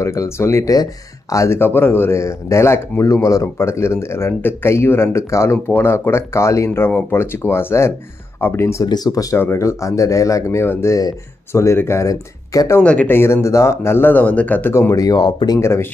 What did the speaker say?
அவர்கள் சொல்லிட்டு அதுக்கப்புறம் ஒரு டைலாக் முள்ளும் மலரும் படத்துலேருந்து, ரெண்டு கையும் ரெண்டு காலும் போனால் கூட காலின்றவன் பொழைச்சிக்குவான் சார் அப்படின்னு சொல்லி சூப்பர் ஸ்டார் அவர்கள் அந்த டைலாக்குமே வந்து சொல்லியிருக்காரு. கெட்டவங்க கிட்ட இருந்து தான் நல்லதை வந்து கற்றுக்க முடியும் அப்படிங்கிற விஷயம்.